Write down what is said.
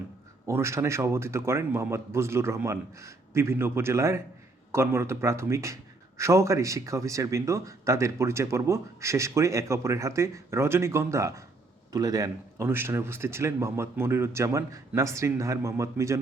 অনুষ্ঠানে সভাপতিত্ব করেন মোহাম্মদ বজলুর রহমান। বিভিন্ন উপজেলার কর্মরত প্রাথমিক সহকারী শিক্ষা অফিসারবৃন্দ তাদের পরিচয় পর্ব শেষ করে একে অপরের হাতে রজনীগন্ধা তুলে দেন। অনুষ্ঠানে উপস্থিত ছিলেন মোহাম্মদ মনিরুজ্জামান, নাসরিন নাহার, মোহাম্মদ মিজানুর।